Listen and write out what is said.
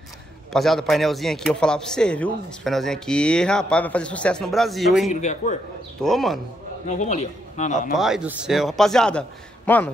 Rapaziada, painelzinho aqui, eu vou falar pra você, viu? Esse painelzinho aqui, rapaz, vai fazer sucesso no Brasil, hein? Tá conseguindo ver a cor? Tô, mano. Não, vamos ali, ó. Não, não, não. Rapaz do céu. Rapaziada, mano,